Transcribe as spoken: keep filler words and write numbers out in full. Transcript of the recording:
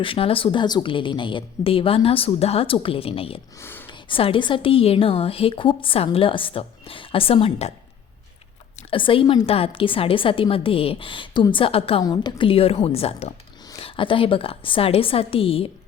कृष्णाला सुद्धा चुकलेली नाही आहेत, देवांना सुद्धा चुकलेली नाही आहेत. साडेसाती येणं हे खूप चांगलं असतं असं म्हणतात. असंही म्हणतात की साडेसातीमध्ये तुमचं अकाउंट क्लिअर होऊन जातं. आता हे बघा, साडेसाती.